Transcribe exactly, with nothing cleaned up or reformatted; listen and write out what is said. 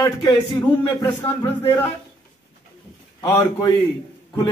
बैठ के AC room में प्रेस कॉन्फ्रेंस दे रहा है और कोई खुले।